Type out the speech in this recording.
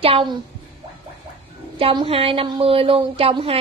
Trong 250 luôn, trong.